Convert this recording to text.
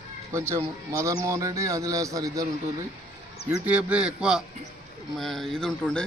కొంచెం మదన్ మోహన్ రెడ్డి, ఆంజనేయ సార్ ఇద్దరు ఉంటుండ్రి. యూటీఎఫ్దే ఎక్కువ ఇది ఉంటుండే.